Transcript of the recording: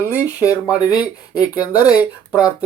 Share ಮಾಡಿರಿ. ಏಕೆಂದರೆ ಪ್ರಾರ್ಥನೆ.